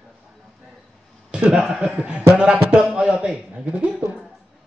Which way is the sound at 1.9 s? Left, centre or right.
Right.